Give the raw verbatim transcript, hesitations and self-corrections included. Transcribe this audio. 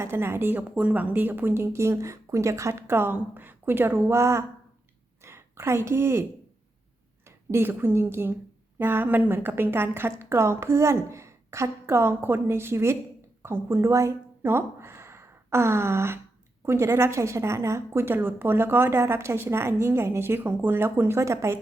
รถนาดีกับคุณหวังดีกับคุณจริง ๆ คุณจะคัดกรอง คุณจะรู้ว่า ใครที่ ดีกับคุณจริงๆนะคะมันเหมือนกับเป็นการคัดกรองเพื่อน คัดกรองคนในชีวิตของคุณด้วยเนาะ อ่าคุณจะได้รับชัยชนะนะ คุณจะหลุดพ้นแล้วก็ได้รับชัยชนะอันยิ่งใหญ่ในชีวิตของคุณ แล้วคุณก็จะไป